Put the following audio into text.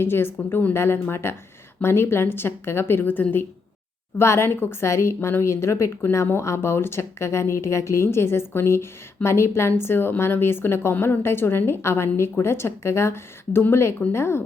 చేసుకుంటూ ఉండాలన్నమాట. Money plant చక్కగా పెరుగుతుంది. వారానికి ఒకసారి మనం ఎందులో పెట్టుకున్నామో ఆ బౌల్ చక్కగా నీట్గా క్లీన్ చేసేసుకొని, మనీ ప్లాంట్స్ మనం వేసుకున్న కొమ్మలు ఉంటాయి చూడండి, అవన్నీ కూడా చక్కగా దుమ్ము లేకుండా.